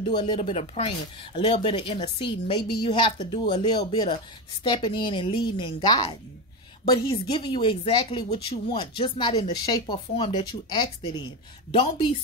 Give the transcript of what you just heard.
Do a little bit of praying, a little bit of interceding. Maybe you have to do a little bit of stepping in and leading and guiding. But he's giving you exactly what you want, just not in the shape or form that you asked it in. Don't be